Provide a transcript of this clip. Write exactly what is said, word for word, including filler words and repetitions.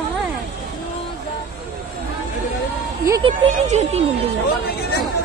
कहाँ है? ये कितने की जूती मिल रही है?